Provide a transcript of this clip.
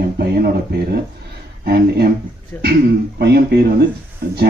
என் பையனோட பேர். அண்ட் என் பையன் பேர் வந்து.